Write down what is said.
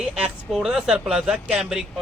Export the surplus the cambric.